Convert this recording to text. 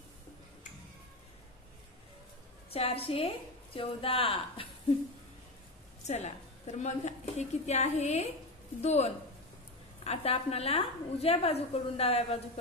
414. चला तर मग हे किती आहे? 2. आता आपल्याला उजव्या बाजूकडून डाव्या बाजूकडे.